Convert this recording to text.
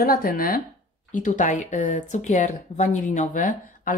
Żelatyny i tutaj cukier wanilinowy, ale